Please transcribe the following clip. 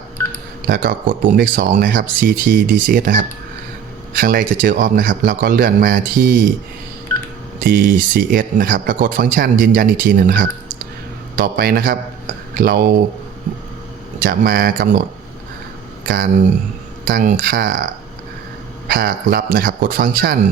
แล้วก็กดปุ่มเลข 2 นะครับ CT DCS นะครับ ครั้งแรกจะเจอ off นะครับ เราก็เลื่อนมาที่ DCS นะครับ แล้วกดฟังก์ชันยืนยันอีกทีหนึ่งนะครับ ต่อไปนะครับ เราจะมากำหนดการตั้งค่าภาครับนะครับ กดฟังก์ชัน